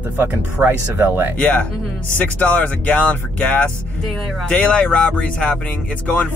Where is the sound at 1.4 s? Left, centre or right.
Left.